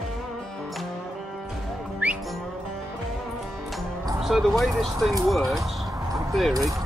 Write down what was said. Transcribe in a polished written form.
So the way this thing works, in theory,